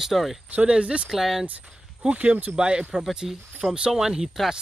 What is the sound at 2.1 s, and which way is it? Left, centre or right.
Speech, right.